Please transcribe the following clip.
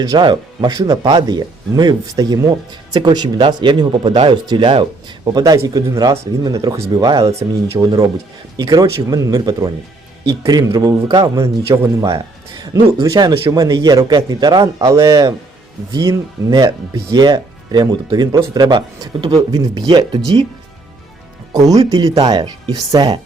Заряджаю, машина падає, ми встаємо. Це, коротше, Мідас, я в нього попадаю, стріляю. Попадаю тільки один раз, він мене трохи збиває, але це мені нічого не робить. І, коротше, в мене 0 патронів. І крім дробовика, в мене нічого немає. Ну, звичайно, що в мене є ракетний таран, але він не б'є прямо. Тобто він просто треба. Ну, тобто він вб'є тоді, коли ти літаєш, і все.